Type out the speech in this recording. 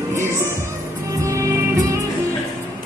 Please.